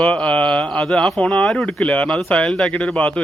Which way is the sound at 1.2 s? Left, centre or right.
Left.